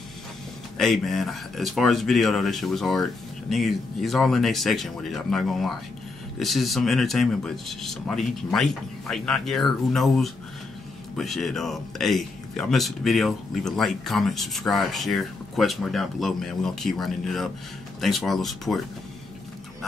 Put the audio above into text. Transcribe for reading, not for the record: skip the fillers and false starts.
Hey, man, as far as the video, though, this shit was hard. Niggas, he's all in their section with it. I'm not gonna lie. This is some entertainment, but somebody might not get hurt. Who knows? But shit, hey, if y'all missed the video, leave a like, comment, subscribe, share, request more down below, man. We're gonna keep running it up. Thanks for all the support.